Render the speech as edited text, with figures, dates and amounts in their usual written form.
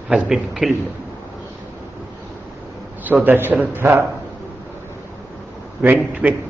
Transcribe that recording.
Has been killed. So Dasharatha went with